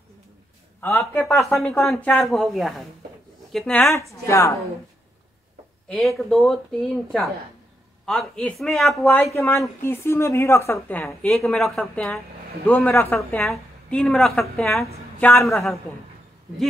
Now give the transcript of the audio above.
अब आपके पास समीकरण 4 को हो गया है, कितने हैं? 4, 1 2 3 4। अब इसमें आप y के मान किसी में भी रख सकते हैं, 1 में रख सकते हैं, 2 में रख सकते हैं, 3 में रख सकते हैं, 4 में रख सकते हैं। जिस।